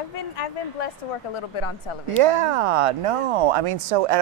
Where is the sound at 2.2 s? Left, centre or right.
Right.